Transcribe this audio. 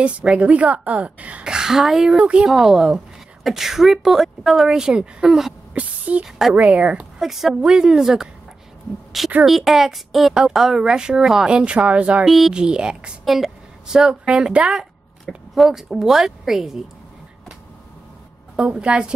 This regular, we got a Kyro Holo, a triple acceleration, C, a rare, like so Whimsical, EX, and a Reshiram and Charizard GX. And so that, folks, was crazy. Oh, guys.